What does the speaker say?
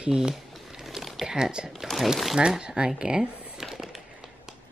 Cat placemat, I guess.